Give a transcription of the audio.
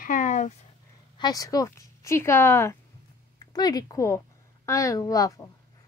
Have High School Chica. Pretty cool. I love her.